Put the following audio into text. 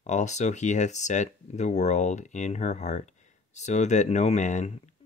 Also he hath set the world in her heart, so that no man